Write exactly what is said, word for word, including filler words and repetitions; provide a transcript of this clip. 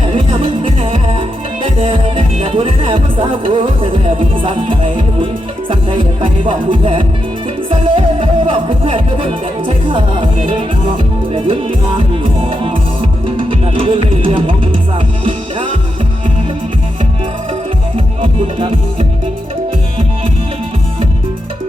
เมียมึงแน่ แน่แน่แน่แน่ผู้แน่แน่ภาษาผู้แท้แท้บุญสั่งใจบุญสั่งใจไปบอกคุณแผนคุณสั่งเลยไปบอกคุณแผนคือบุญแต่ใช้ข้าเลยน้องและบุญงานหนอ นั่นคือเรื่องของคุณสั่งนะ ขอบคุณครับ